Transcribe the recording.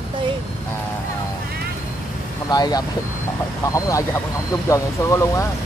Tiên. À, hôm nay gặp không ngờ gặp học chung trường ngày xưa luôn á.